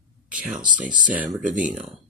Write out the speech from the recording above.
Cal State San Bernardino.